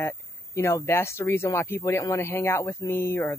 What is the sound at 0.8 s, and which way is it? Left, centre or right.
Speech, left.